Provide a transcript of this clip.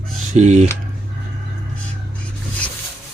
4